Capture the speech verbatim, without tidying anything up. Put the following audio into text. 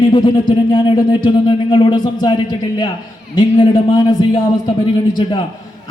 നബിദിനത്തിനും ഞാൻ എഴുന്നേറ്റ് നിന്ന് നിങ്ങളോട് സംസാരിച്ചിട്ടില്ല. നിങ്ങളുടെ മാനസികാവസ്ഥ പരിഗണിച്ചിട്ടാ.